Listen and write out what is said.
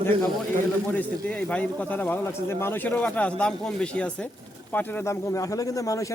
দেখাবো। এই হলো পরিস্থিতি। এই ভাইয়ের কথাটা ভালো লাগছে যে মানুষেরও একটা আছে, দাম কম বেশি আছে, পাটের দাম কমে। আসলে কিন্তু মানুষের।